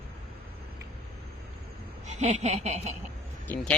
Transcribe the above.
กินแค่